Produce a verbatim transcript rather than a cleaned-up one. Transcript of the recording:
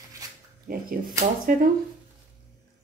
E aqui o fósforo.